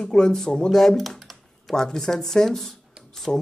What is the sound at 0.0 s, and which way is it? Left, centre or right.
Speech, centre.